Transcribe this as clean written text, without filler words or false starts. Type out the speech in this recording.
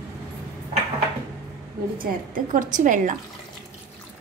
കൂടി ചേർത്ത് കുറച്ച് വെള്ളം.